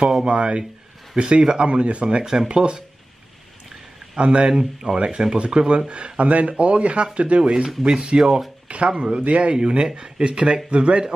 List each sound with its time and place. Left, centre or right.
0.3 s speech: right
1.1 s speech: right
1.7 s speech: right
2.4 s speech: right
4.2 s speech: right
4.5 s speech: right
6.1 s speech: right
6.5 s speech: right
7.6 s speech: right
8.6 s speech: right
9.2 s speech: right
9.5 s speech: right